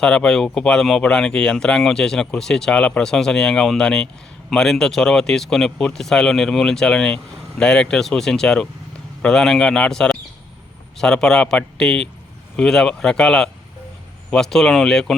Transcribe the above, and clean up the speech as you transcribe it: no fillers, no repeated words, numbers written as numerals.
సారాపై ఉక్కుపాదం మోపడానికి యంత్రాంగం చేసిన కృషి చాలా ప్రశంసనీయంగా ఉందని, మరింత చొరవ తీసుకుని పూర్తి స్థాయిలో నిర్మూలించాలని డైరెక్టర్ సూచించారు. ప్రధానంగా నాటు సరఫరా, పట్టి, వివిధ రకాల వస్తువులను లేకుండా.